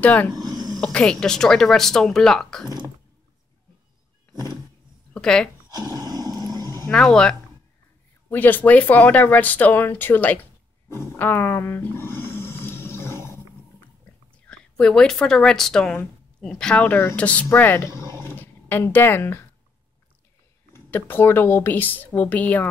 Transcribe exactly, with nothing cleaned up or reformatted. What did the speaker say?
Done. Okay, destroy the redstone block. Okay. Now what? We just wait for all that redstone to like, um, we wait for the redstone powder to spread, and then the portal will be, will be, um,